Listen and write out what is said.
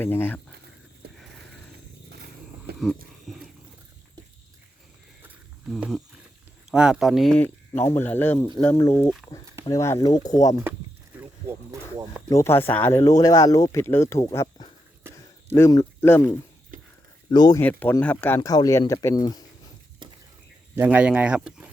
เป็นยังไงครับ ว่าตอนนี้น้องบุญเหลือเริ่มรู้เรียกว่ารู้ความ รู้ความรู้ความ รู้ภาษาหรือรู้เรียกว่ารู้ผิดหรือถูกครับ เริ่ม รู้เหตุผลครับ การเข้าเรียนจะเป็น ยังไงยังไงครับ